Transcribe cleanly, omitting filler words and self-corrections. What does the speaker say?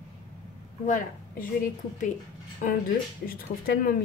Voilà, je vais les couper en deux. Je trouve tellement